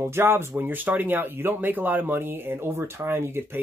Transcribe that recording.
Jobs, when you're starting out, you don't make a lot of money, and over time you get paid.